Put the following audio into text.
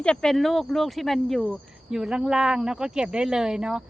จะเป็นลูกที่มันอยู่ล่างๆเนาะก็เก็บได้เลยเนาะ